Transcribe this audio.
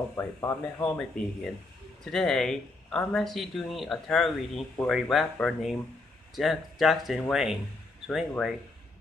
By Bob Home Vegan. Today, I'm actually doing a tarot reading for a rapper named Jackson Wayne. So anyway,